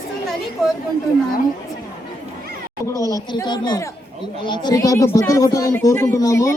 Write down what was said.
వస్తుందని కోరుకుంటున్నాను. కూడా వాళ్ళ అక్క రికార్డును బద్దలు కొట్టాలని కోరుకుంటున్నాము.